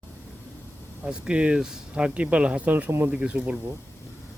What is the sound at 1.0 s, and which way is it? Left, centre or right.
Speech, centre.